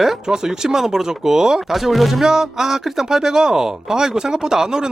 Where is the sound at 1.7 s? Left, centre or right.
Centre.